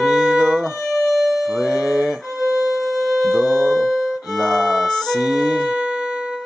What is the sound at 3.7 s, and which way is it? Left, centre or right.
Violin, centre.